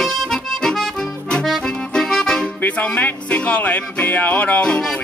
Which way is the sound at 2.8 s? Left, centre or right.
Left.